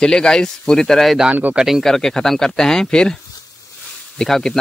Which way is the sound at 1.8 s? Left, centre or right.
Centre.